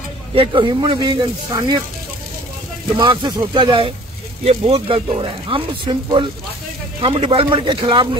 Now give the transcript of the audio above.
एक human being, इंसानियत दिमाग से सोचा जाए, ये बहुत गलत हो रहा है। हम सिंपल, हम डेवलपमेंट के खिलाफ नहीं।